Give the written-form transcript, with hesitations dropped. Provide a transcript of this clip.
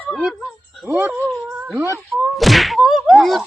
উঠ, উঠ, উঠ, উঠ।